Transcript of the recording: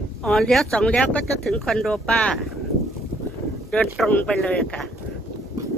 อ๋อเลี้ยวสองเลี้ยวก็จะถึงคอนโดป้า เดินตรงไปเลยค่ะ